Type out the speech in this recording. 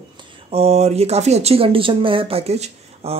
और ये काफ़ी अच्छी कंडीशन में है पैकेज।